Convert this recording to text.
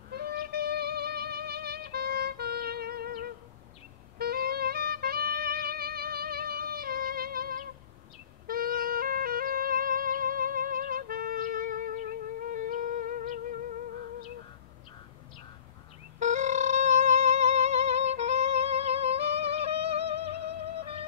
(no speech)